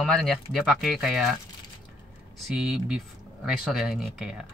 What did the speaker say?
Kemarin ya, dia pakai kayak si Beef Razor ya, ini kayak.